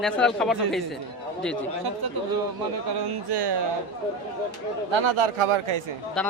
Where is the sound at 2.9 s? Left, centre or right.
Right.